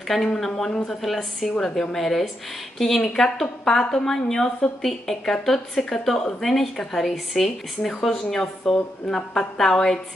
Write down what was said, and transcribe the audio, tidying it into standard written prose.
Αν ήμουν μόνη μου θα ήθελα σίγουρα 2 μέρες. Και γενικά το πάτωμα νιώθω ότι 100% δεν έχει καθαρίσει. Συνεχώς νιώθω να πατάω έτσι.